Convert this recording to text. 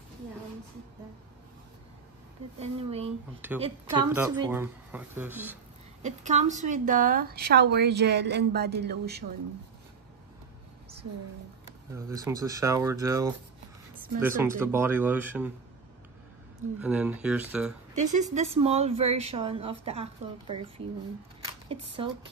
Yeah, I almost like that. But anyway, it comes with like this. It comes with the shower gel and body lotion. So this one's the shower gel. This one's the body lotion. And then here's the. This is the small version of the actual perfume. It's so